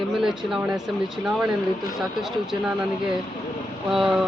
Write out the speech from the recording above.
MLA ಚುನಾವಣೆ, assembly ಚುನಾವಣೆ ನಡೀತು. ಸಾಕಷ್ಟು ಜನ ನನಗೆ.